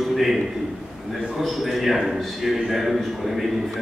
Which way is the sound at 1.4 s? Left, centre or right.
Centre.